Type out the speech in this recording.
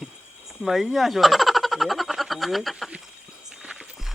મહી છો.